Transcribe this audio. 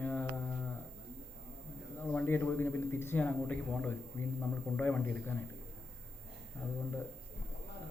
നമ്മൾ വണ്ടിയായിട്ട് പോയി കഴിഞ്ഞാൽ പിന്നെ തിരിച്ച് ഞാൻ അങ്ങോട്ടേക്ക് പോകേണ്ടി വരും, വീണ്ടും നമ്മൾ കൊണ്ടുപോയ വണ്ടി എടുക്കാനായിട്ട്. അതുകൊണ്ട്.